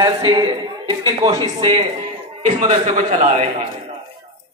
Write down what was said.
से, इसकी कोशिश से इस मदरसे को चला रहे हैं।